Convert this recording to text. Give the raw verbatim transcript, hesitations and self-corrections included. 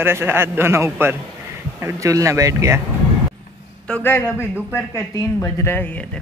हाथ दोनों ऊपर झूलने बैठ गया। तो गाइस अभी दोपहर के तीन बज रहे हैं।